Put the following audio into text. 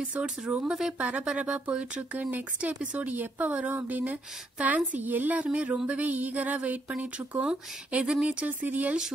Episodes ரொம்பவே பரபரப்பாக போயிட்டு இருக்கு. நெக்ஸ்ட் எபிசோட் எப்போ வரும் அப்படின்னு ஃபேன்ஸ் எல்லாருமே ரொம்பவே ஈகராக வெயிட் பண்ணிட்டு இருக்கோம். எதிர்நீச்சல் சீரியல்.